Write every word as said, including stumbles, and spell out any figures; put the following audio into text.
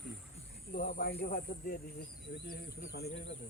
লোহা ভাঙ্গে পাথর দিয়ে দিছে। এটা কি শুধু পানি খেয়ে গেছে?